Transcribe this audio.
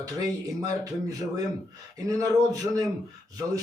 Котрий і мертвим, і живим, і ненародженим залишив.